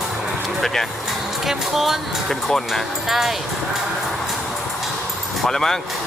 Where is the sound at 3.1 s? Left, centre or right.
Centre.